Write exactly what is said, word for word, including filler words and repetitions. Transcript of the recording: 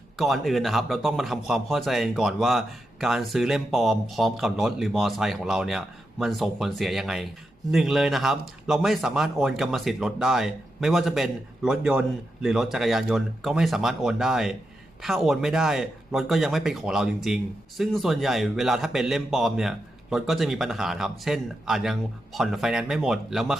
ก่อนอื่นนะครับ เราต้องมาทำความเข้าใจกันก่อนว่า การซื้อเล่มปลอมพร้อมกับรถหรือมอเตอร์ไซค์ของเราเนี่ยมันส่งผลเสียยังไงหนึ่งเลยนะครับ เราไม่สามารถโอนกรรมสิทธิ์รถได้ ไม่ว่าจะเป็นรถยนต์หรือรถจักรยานยนต์ก็ไม่สามารถโอนได้ ถ้าโอนไม่ได้รถก็ยังไม่เป็นของเราจริง ๆ ซึ่งส่วนใหญ่เวลาถ้าเป็นเล่มปลอมเนี่ยรถก็จะมีปัญหาครับ เช่น อาจยังผ่อนไฟแนนซ์ไม่หมดแล้วมา